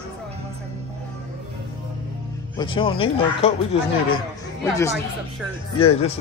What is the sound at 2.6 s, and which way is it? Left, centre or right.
Speech, centre.